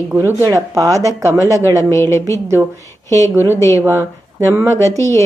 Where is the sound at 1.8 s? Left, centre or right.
Left.